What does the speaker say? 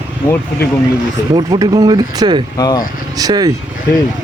মোট ফুটি কমলে দিছে। মুটমুটি কুমড়ি দিচ্ছে। হ্যাঁ। সেই। ঠিক।